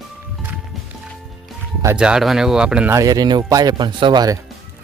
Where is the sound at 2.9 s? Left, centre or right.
Right.